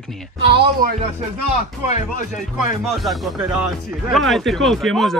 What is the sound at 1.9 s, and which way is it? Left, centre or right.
Speech, centre.